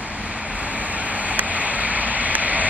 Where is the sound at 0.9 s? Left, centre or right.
Right.